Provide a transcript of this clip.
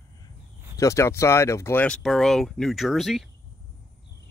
Just outside of Glassboro, New Jersey.